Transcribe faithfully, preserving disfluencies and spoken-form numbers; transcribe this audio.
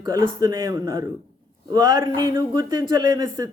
కలుస్తూనే ఉన్నారు. వారిని నువ్వు గుర్తించలేని స్థితి.